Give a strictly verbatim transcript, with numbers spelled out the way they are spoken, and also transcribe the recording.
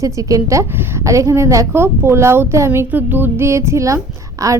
চিকেনটা। আর এখানে দেখো পোলাওতে আমি একটু দুধ দিয়েছিলাম আর।